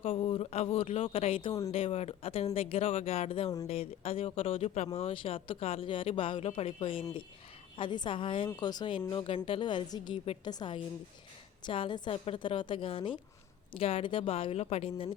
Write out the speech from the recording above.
ఒక ఊరు. ఆ ఊరిలో ఒక రైతు ఉండేవాడు. అతని దగ్గర ఒక గాడిద ఉండేది. అది ఒకరోజు ప్రమాదవశాత్తు కాలుజారి బావిలో పడిపోయింది. అది సహాయం కోసం ఎన్నో గంటలు అరిచి గీపెట్టసాగింది. చాలా సేపటి తర్వాత గాని గాడిద బావిలో పడిందని.